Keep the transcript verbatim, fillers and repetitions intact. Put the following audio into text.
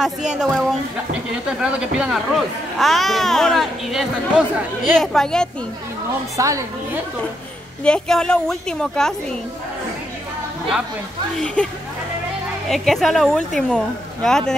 Haciendo, huevón? Es que yo estoy esperando que pidan arroz. Ah. De mora y de esta cosa. Y, y espagueti. Y no sale ni esto. Y es que es lo último casi. Ya pues. Es que eso es lo último. Ya vas a tener.